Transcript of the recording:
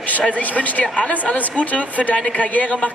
Also ich wünsche dir alles, alles Gute für deine Karriere. Mach